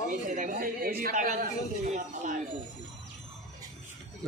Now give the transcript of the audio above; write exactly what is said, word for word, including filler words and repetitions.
ওইদিকে তাকাচ্ছি।